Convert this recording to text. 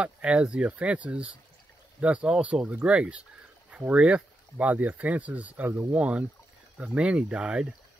As the offenses, thus also the grace. For if by the offenses of the one the many died,